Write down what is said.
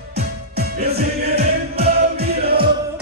Wir singen immer wieder.